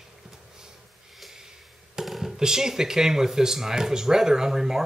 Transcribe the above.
The sheath that came with this knife was rather unremarkable.